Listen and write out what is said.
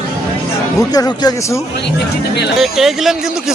ভুটকা টুটকা কিছু। এইগুলান কিন্তু।